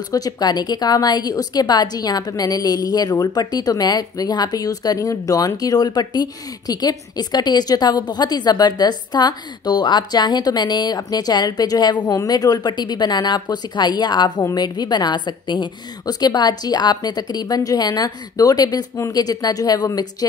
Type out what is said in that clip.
को चिपकाने के काम आएगी। उसके बाद जी यहाँ पे मैंने ले ली है रोल पट्टी, तो मैं यहाँ पे यूज़ कर रही हूँ डॉन की रोल पट्टी, ठीक है। इसका टेस्ट जो था वो बहुत ही ज़बरदस्त था। तो आप चाहें तो मैंने अपने चैनल पे जो है वो होममेड रोल पट्टी भी बनाना आपको सिखाई है, आप होममेड भी बना सकते हैं। उसके बाद जी आपने तकरीबन जो है ना 2 टेबल स्पून के जितना जो है वो मिक्सचर।